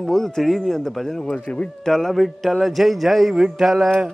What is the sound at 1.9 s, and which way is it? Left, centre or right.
A man's voice, centre.